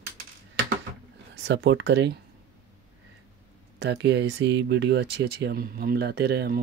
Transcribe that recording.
Support करें ताकि ऐसी वीडियो अच्छी अच्छी हम लाते रहें। हम।